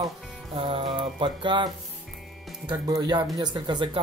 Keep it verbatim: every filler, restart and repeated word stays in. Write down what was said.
Э, пока как бы я несколько заказов.